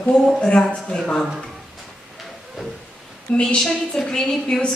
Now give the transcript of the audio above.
Tako rad te imam. Mešani cerkveni pevski.